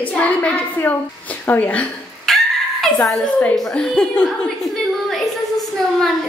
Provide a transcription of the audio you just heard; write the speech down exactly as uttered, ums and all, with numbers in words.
It's really made it feel, oh yeah, Zyla's so favourite. I literally love it. It's like a snowman.